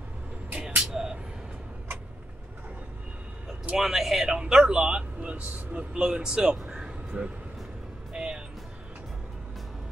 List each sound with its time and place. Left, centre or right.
0.6 s a sound: centre
3.7 s speech: centre
4.4 s a man's voice: centre
6.0 s a man's voice: centre
8.1 s music: centre